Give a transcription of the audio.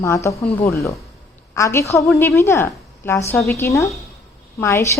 মা তখন বলল, আগে খবর নিবি না ক্লাস হবে কি না? মায়ের।